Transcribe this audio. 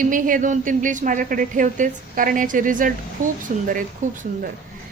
मी हे 2-3 ब्लीच माझ्याकडे ठेवतेच, कारण याचे रिझल्ट खूप सुंदर आहेत, खूप सुंदर.